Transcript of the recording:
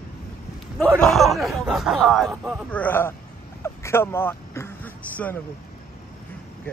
No, no, no, no. Come on, bruh. Come on. Son of a... Okay.